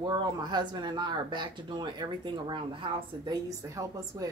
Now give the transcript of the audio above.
World. My husband and I are back to doing everything around the house that they used to help us with.